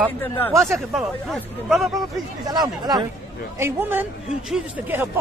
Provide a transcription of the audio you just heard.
One second, brother, please, brother, please, allow me. A woman who chooses to get her